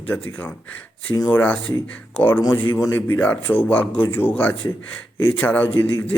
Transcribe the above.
জাতিকা হন। সিংহ রাশি, কর্মজীবনে বিরাট সৌভাগ্য যোগ আছে। এছাড়াও যেদিক দিয়ে।